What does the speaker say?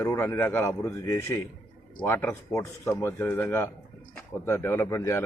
చెరువును అన్ని రకాల అభివృద్ధి చేసి వాటర్ స్పోర్ట్స్ సంబంధించిన విధంగా కొంత డెవలప్మెంట్ చేయాలి.